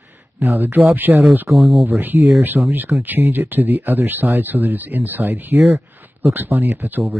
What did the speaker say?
Now the drop shadow is going over here, so I'm just going to change it to the other side so that it's inside here. Looks funny if it's over.